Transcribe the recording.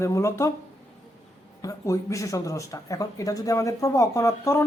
মূলত ওই বিশেষ অন্তরজটা। এখন এটা যদি আমাদের প্রবাহ কণার ত্বরণ।